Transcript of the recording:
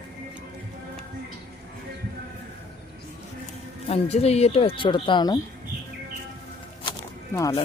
5 തയ്യേറ്റ് വെച്ചെടുത്താണ്. 4.